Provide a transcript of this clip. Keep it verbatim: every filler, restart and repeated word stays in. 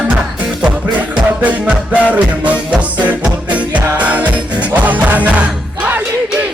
Хто приходить на Дарину, мусить бути п'яний. Опана!